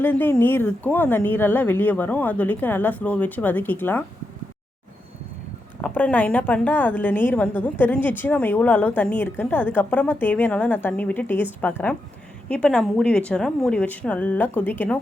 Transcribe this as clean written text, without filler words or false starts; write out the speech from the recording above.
அதுலேருந்தே நீர் இருக்கும், அந்த நீரெல்லாம் வெளியே வரும். அது வரைக்கும் நல்லா ஸ்லோ வச்சு வதக்கிக்கலாம். அப்புறம் நான் என்ன பண்ணுறேன், அதில் நீர் வந்ததும் தெரிஞ்சிச்சு நம்ம எவ்வளோ அளவு தண்ணி இருக்குன்ட்டு. அதுக்கப்புறமா தேவையான அளவு நான் தண்ணி விட்டு டேஸ்ட் பார்க்குறேன். இப்போ நான் மூடி வச்சிடறேன். மூடி வச்சு நல்லா கொதிக்கணும்.